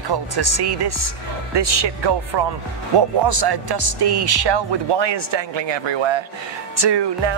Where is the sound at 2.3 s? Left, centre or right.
Right.